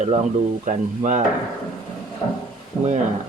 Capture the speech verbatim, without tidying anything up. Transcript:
ลองดูกันว่า เมื่อ